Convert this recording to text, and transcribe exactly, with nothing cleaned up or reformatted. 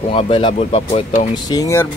Kung available pa po itong Singer.